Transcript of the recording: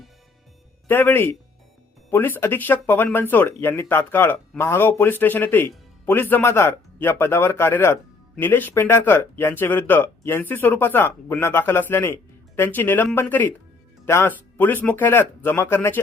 त्यावेळी पोलीस अधीक्षक पवन बनसोड यांनी तात्काळ महागाव पोलीस स्टेशन येथे पोलीस जमादार या पदावर कार्यरत निलेश पेंढारकर यांच्याविरुद्ध NC स्वरूपाचा गुन्हा दाखल असल्याने त्यांचे निलंबन करीत त्यास पोलीस मुख्यालयात जमा करण्याचे.